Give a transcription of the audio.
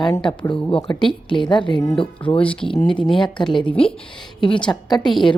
అలాంటప్పుడు 1 లేదా 2 రోజుకి, ఇన్ని తినేయక్కర్లేదు. ఇవి చక్కటి ఎరుపు.